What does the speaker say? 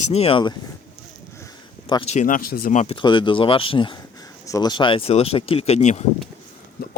Сні, але так чи інакше зима підходить до завершення. Залишається лише кілька днів.